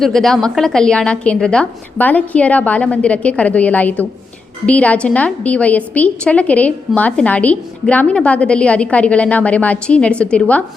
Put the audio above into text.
ದುರ್ಗದ ಮಕ್ಕಳ ಕಲ್ಯಾಣ ಕೇಂದ್ರದ ಬಾಲಕಿಯರ ಬಾಲಮಂದಿರಕ್ಕೆ ಕರೆದೊಯ್ಯಲಾಯಿತು. ಡಿ ರಾಜಣ್ಣ, ಡಿವೈಎಸ್ಪಿ ಚಳ್ಳಕೆರೆ ಮಾತನಾಡಿ, ಗ್ರಾಮೀಣ ಭಾಗದಲ್ಲಿ ಅಧಿಕಾರಿಗಳನ್ನು ಮರೆಮಾಚಿ ನಡೆಸುತ್ತಿರುವ